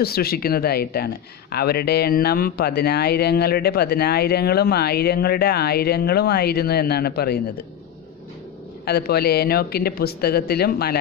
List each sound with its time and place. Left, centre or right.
0.0 s speech: left
8.8 s speech: left